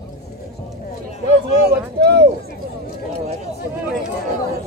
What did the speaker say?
Go, Blue, let's go!